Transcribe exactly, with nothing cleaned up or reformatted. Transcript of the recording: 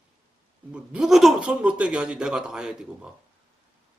뭐 누구도 손 못 대게 하지. 내가 다 해야 되고 막.